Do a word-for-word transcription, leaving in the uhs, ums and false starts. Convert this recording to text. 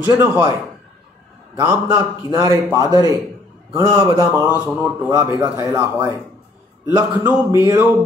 ભોજન હોય, ગામના કિનારે પાદરે ઘણા બધા માણસોનો ટોળા ભેગા થયેલા હોય, લખનો મેળો.